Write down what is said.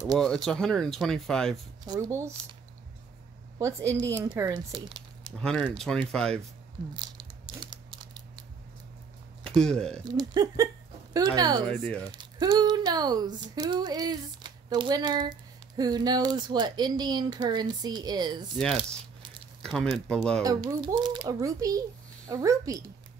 Well, it's 125 rubles. What's Indian currency? 125. Who knows? I have no idea. Who knows? Who is the winner? Who knows what Indian currency is? Yes. Comment below. A ruble? A rupee? A rupee.